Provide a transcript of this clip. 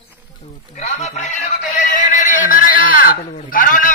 గ్రామ ప్రజలకు తెలియజేయనిది ఏమనగా కరోనా.